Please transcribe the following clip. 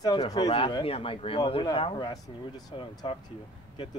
To Sounds crazy, right? harass me at my grandmother's Well, we're not house? harassing you. We're just trying to talk to you. Get the